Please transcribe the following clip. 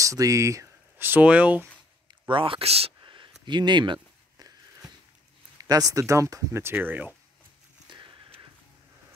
The soil, rocks, you name it. That's the dump material.